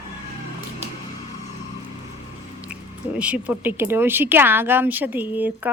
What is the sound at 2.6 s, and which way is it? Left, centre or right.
Speech, centre.